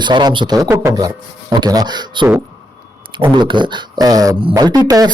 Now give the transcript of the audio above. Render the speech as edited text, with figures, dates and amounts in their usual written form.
சாராம்சத்தை code பண்றாரு. ஓகேங்களா? So உங்களுக்கு மல்டி டயர்.